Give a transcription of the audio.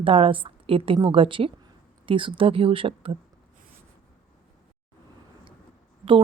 डाळ येते मुगाची, तीसुद्धा घेऊ शकतात. 2.